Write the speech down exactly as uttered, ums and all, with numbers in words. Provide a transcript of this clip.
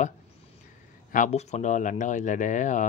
Output folder là nơi là để.